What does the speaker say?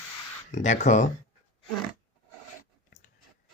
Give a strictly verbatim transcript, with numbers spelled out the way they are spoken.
দেখো।